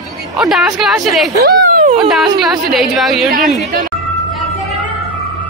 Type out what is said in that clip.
اوہ ڈانس کلاس چ دیکھ، اوہ ڈانس کلاس چ دیکھ جواک جیہڑے۔